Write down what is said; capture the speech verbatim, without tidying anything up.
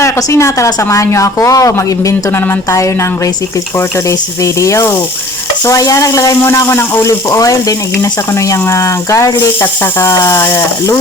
Kusina, tara samahan nyo ako. Mag-imbento na naman tayo ng recipe for today's video. So ayan, naglagay muna ako ng olive oil, then iginasa ko na yung uh, garlic at saka.